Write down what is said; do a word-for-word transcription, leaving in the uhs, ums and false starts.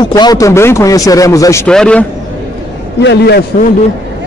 O qual também conheceremos a história. E ali ao fundo,